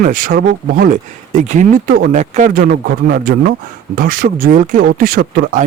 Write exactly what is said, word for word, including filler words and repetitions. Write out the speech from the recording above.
সর্বমহলে এই ঘৃণিত ও ন্যাক্কারজনক ঘটনার জন্য ধর্ষক জুয়েলকে অতি সত্বর আইন।